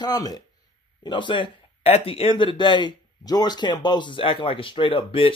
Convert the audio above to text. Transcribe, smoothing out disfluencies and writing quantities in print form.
Comment. You know what I'm saying? At the end of the day, George Kambosos is acting like a straight up bitch.